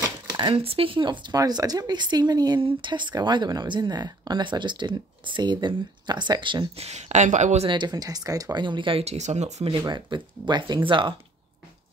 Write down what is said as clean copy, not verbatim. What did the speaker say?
And speaking of spiders, I didn't really see many in Tesco either when I was in there, unless I just didn't see them, that section. But I was in a different Tesco to what I normally go to, so I'm not familiar with where things are.